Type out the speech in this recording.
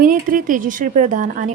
अभिनेत्री तेजश्री प्रधान आणि.